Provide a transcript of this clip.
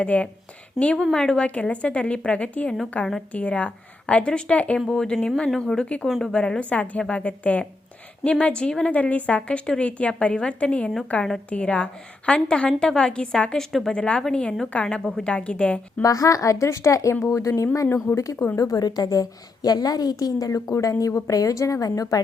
ನೀವು ಮಾಡುವ ಕೆಲಸದಲ್ಲಿ ಪ್ರಗತಿಯನ್ನು ಕಾಣುತ್ತೀರಾ. ಅದೃಷ್ಟ ಎಂಬುದು ನಿಮ್ಮನ್ನು ಹುಡುಕಿಕೊಂಡು ಬರಲು ಸಾಧ್ಯವಾಗುತ್ತೆ. ನಿಮ್ಮ ಜೀವನದಲ್ಲಿ ಸಾಕಷ್ಟು ರೀತಿಯ ಪರಿವರ್ತನೆಯನ್ನು ಕಾಣುತ್ತೀರಾ. ಹಂತ ಹಂತವಾಗಿ ಸಾಕಷ್ಟು ಬದಲಾವಣೆಯನ್ನು ಕಾಣಬಹುದಾಗಿದೆ. ಮಹಾ ಅದೃಷ್ಟ ಎಂಬುದು ನಿಮ್ಮನ್ನು ಹುಡುಕಿಕೊಂಡು ಬರುತ್ತದೆ. ಎಲ್ಲ ರೀತಿಯಿಂದಲೂ ಕೂಡ ನೀವು ಪ್ರಯೋಜನವನ್ನು.